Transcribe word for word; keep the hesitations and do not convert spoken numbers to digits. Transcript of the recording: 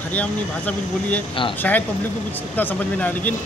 हरियाणवी भाषा कुछ बोली है। हाँ। शायद पब्लिक को कुछ इतना समझ में ना आया, लेकिन।